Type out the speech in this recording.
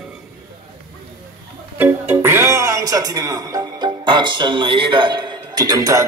Yeah, I'm chatting, you know. Action, you hear that? Keep them talk.